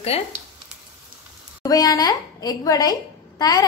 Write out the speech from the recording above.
சுவையான எக் வடை தயார்.